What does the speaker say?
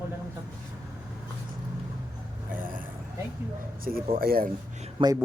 Ayan. Thank you. Sige po, ayan. May